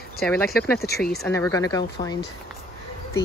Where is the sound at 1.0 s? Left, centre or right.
Centre.